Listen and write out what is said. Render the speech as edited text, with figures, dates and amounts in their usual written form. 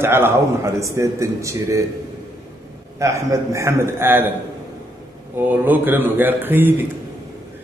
Tacaala ha u naxariistee danjire Axmed Maxamed Aadan oo loo garan ogaa Qaybi.